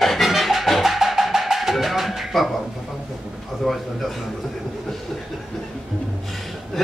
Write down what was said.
Otherwise one doesn't understand.